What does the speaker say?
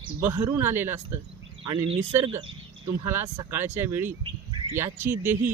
बहरून आलेलं असतं आणि निसर्ग तुम्हाला सकाळच्या वेळी याची देही.